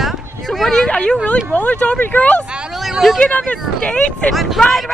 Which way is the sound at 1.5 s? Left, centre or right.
Left.